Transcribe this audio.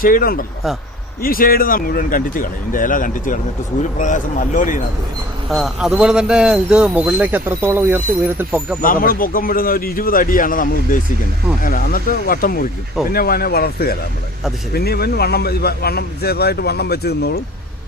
ഷെയ്ഡുണ്ടല്ലോ, ഈ ഷെയ്ഡ് നമ്മൾ മുഴുവൻ കണ്ടിച്ച് കളയും. ഇതിന്റെ ഇല കണ്ടിച്ച് കളഞ്ഞിട്ട് സൂര്യപ്രകാശം നല്ലോലെ ഇതിനകത്ത് വരും. അതുപോലെ തന്നെ ഇത് മുകളിലേക്ക് എത്രത്തോളം ഉയരത്തിൽ പൊക്കം? നമ്മൾ പൊക്കം വിടുന്ന ഒരു 20 അടിയാണ് നമ്മൾ ഉദ്ദേശിക്കുന്നത്. അങ്ങനെ എന്നിട്ട് വട്ടം മുറിക്കും. പിന്നെ അവനെ വളർത്തുകയല്ല നമ്മള്. അത് ശരി. പിന്നെ ഇവൻ വണ്ണം ചെറുതായിട്ട് വണ്ണം വെച്ച് നിന്നോളും.